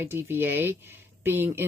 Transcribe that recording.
IDVA being